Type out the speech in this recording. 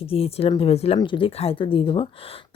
দিয়েছিলাম, ভেবেছিলাম যদি খায় তো দিয়ে দেবো।